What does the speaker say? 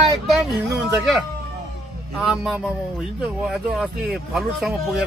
एकदम हिँड्नुहुन्छ क्या। आमामा हिँड्छ। आज अस्ति फालुटसम्म पुगेर।